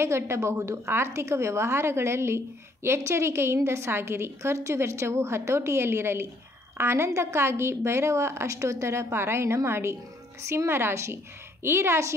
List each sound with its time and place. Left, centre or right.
0.0 s a woman's voice: right